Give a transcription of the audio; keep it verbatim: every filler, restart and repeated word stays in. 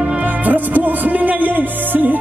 Врасплох меня если.